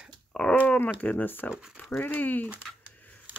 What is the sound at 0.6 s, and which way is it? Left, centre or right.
Speech, left.